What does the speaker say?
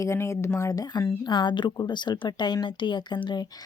ಬೇಗನೆ ಎದ್ದು ಮಾಡಿದೆ. ಆದರೂ ಕೂಡ ಸ್ವಲ್ಪ ಟೈಮ್ ಆಯಿತು, ಯಾಕಂದರೆ.